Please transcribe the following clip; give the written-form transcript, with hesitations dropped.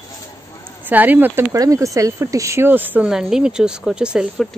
శారీ మొత్తం కూడా మీకు సెల్ఫ్ టిష్యూ వస్తుందండి. మీరు చూసుకోవచ్చు సెల్ఫ్.